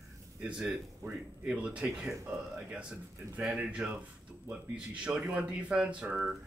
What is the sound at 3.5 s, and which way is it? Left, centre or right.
Speech, centre.